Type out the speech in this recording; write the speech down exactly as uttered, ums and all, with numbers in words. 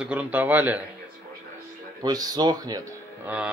Загрунтовали, пусть сохнет.